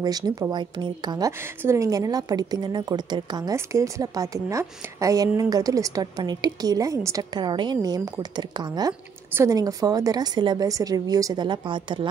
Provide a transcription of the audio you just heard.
லாங்குவேஜ்லையும் provide பண்ணியிருக்காங்க. So இதில் நீங்கள் என்னெல்லாம் படிப்பீங்கன்னு கொடுத்துருக்காங்க. ஸ்கில்ஸில் பார்த்தீங்கன்னா என்னங்கிறது லிஸ்ட் அவுட் பண்ணிவிட்டு கீழே இன்ஸ்ட்ரக்டரோடைய நேம் கொடுத்துருக்காங்க. ஸோ அதை நீங்கள் ஃபர்தராக சிலபஸ், ரிவ்யூஸ் இதெல்லாம் பார்த்துடலாம்.